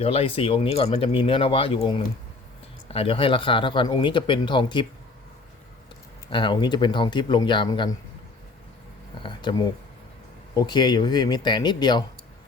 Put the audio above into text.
ดี๋ยวไล่สี่องค์นี้ก่อนมันจะมีเนื้อนวะอยู่องค์หนึ่ง เดี๋ยวให้ราคาเท่ากันองค์นี้จะเป็นทองทิพย์ องค์นี้จะเป็นทองทิพย์ลงยาเหมือนกัน จมูก โอเคอยู่พี่มีแต่นิดเดียว